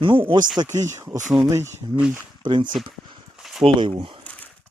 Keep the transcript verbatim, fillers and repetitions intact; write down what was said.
Ну, ось такий основний мій принцип поливу.